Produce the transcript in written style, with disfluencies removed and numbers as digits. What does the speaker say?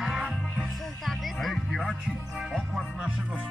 Hej, piraci, pokład naszego.